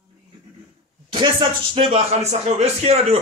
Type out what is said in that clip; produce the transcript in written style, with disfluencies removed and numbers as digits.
დღესაც ჩნდება ახალი სახეობები. ეს კი არ არის.